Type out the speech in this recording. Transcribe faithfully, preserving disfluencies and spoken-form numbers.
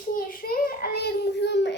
Mniejszy, ale jak mówiłem,